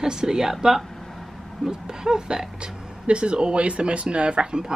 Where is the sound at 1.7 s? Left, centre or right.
Centre.